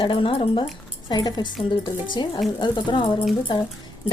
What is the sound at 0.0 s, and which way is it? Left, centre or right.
Speech, left.